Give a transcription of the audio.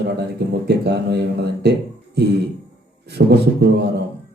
రావడానికి ముఖ్య కారణం ఏమన్నదంటే ఈ శుభ శుక్రవారం.